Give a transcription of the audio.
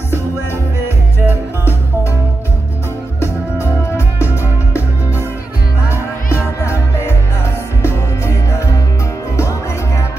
É verde, é marrom. Para cada pedaço mordida, o homem quer.